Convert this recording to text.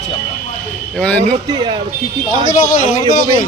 আমরা। মানে পরবর্তী কি কি কাজ এগোবেন?